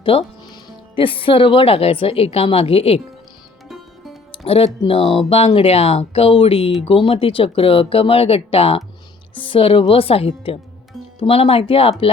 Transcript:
ते सर्व टाकायचं एकामागे एक. रत्न, बांगड्या, कवडी, गोमती चक्र, कमळगट्टा, सर्व साहित्य. तुम्हाला माहिती आहे आपल्या.